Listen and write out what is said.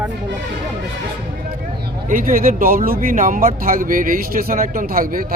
1 block থেকে আমরা সেটা শুরু করব। এই যে এদের WB number থাকবে, রেজিস্ট্রেশন একদম থাকবে।